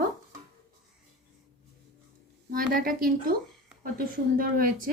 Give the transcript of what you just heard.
ময়দাটা কিন্তু কত সুন্দর হয়েছে।